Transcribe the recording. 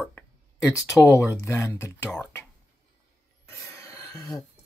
It's taller than the Dart.